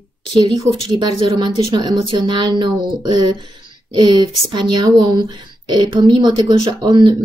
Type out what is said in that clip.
kielichów, czyli bardzo romantyczną, emocjonalną, wspaniałą, pomimo tego, że on